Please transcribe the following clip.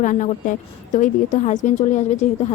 রান্না করতে হয়। তো এইদিকে তো হাজব্যান্ড চলে আসবে, যেহেতু।